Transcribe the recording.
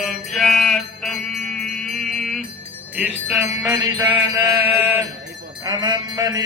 వ్యాప్తం ఇష్టం మనిషాన అమం.